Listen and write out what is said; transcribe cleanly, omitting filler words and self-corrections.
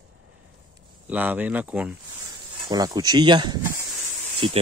La avena con la cuchilla. Si te